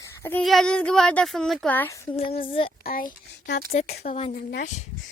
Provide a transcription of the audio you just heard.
Bakın gördüğünüz gibi orada fındık var. Fındığımızı yaptık babaannemler.